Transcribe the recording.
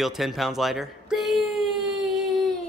Feel 10 pounds lighter?